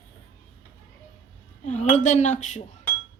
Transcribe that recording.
હળદર નાખશું.